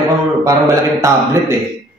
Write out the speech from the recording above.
Parang malaking tablet eh.